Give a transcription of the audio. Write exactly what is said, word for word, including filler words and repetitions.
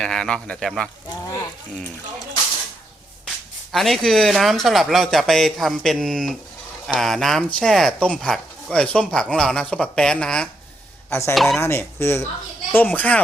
นะฮะเนาะนะแต้มเนาะ จ้า อืม อันนี้คือน้ำสำหรับเราจะไปทำเป็น อ่าน้ำแช่ต้มผักเอ้ยส้มผักของเรานะส้มผักแป้นนะฮะ อาศัยอะไรนะเนี่ยคือต้มข้าว